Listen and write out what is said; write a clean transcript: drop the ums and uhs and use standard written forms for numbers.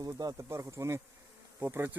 Молода, тепер хоч вони попрацюють.